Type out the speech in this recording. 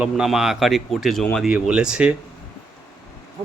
হলফনামা আকারে কোর্টে জমা দিয়ে বলেছে।